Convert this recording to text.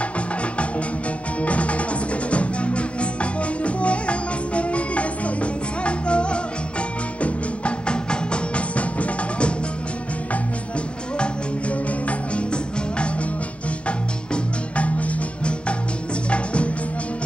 Más que nunca porque escribo poemas, pero en ti estoy pensando. Siempre que no pretendes darme por entendido que estás destinado. Puedes comer.